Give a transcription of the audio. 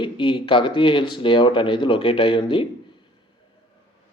ఈ Kakatiya hills layout అనేది locate అయి ఉంది.